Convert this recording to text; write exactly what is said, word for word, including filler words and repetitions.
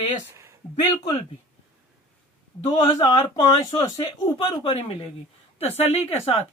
Less बिल्कुल भी दो हज़ार पाँच सौ से ऊपर ऊपर ही मिलेगी तसल्ली के साथ।